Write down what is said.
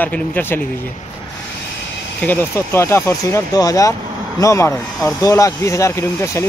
Kilometre चली हुई है। ठीक है दोस्तों, Toyota Fortuner 2009 model और 2,20,000 किलोमीटर चली।